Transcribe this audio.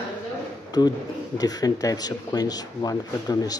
Two different types of coins, one for domestic.